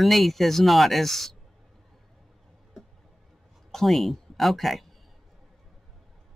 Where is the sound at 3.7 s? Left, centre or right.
Centre.